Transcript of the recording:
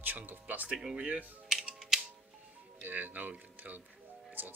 Chunk of plastic over here. Yeah, now we can tell it's on.